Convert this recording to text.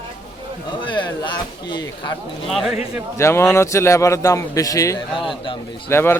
ওই লাভ কি খাটনি। যেমন হচ্ছে লেবারের দাম বেশি। লেবারের দাম বেশি। লেবার।